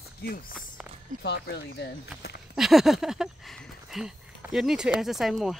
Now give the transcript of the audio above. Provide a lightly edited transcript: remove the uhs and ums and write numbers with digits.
Excuse. Properly then. You need to exercise more.